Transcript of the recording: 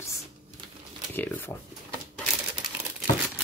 Okay, before.